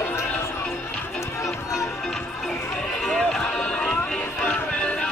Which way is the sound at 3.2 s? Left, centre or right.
Centre.